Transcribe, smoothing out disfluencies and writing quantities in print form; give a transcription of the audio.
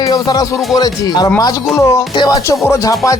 ব্যবসাটা শুরু করেছি। আর মাছগুলো দেখতে পাচ্ছ পুরো ঝাপা।